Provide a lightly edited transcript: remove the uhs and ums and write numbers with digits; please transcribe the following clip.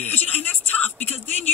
But you know, and that's tough because then